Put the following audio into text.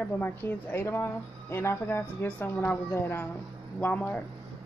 But my kids ate them all, and I forgot to get some when I was at Walmart.